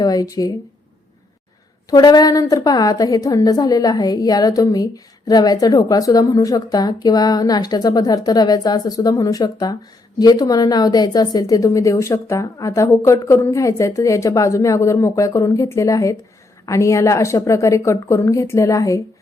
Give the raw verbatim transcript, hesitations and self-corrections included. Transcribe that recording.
ठेवायची आहे. थोड्या वेळानंतर पहा, आता हे थंड झालेलं आहे. याला तुम्ही रव्याचा ढोकळा सुद्धा म्हणू शकता किंवा नाश्त्याचा पदार्थ रव्याचा असं सुद्धा म्हणू शकता. जे तुम्हाला नाव द्यायचं असेल ते तुम्ही देऊ शकता. आता हो कट करून घ्यायचा आहे, तर याच्या बाजू मी अगोदर मोकळ्या करून घेतलेल्या आहेत आणि याला अशा प्रकारे कट करून घेतलेला आहे.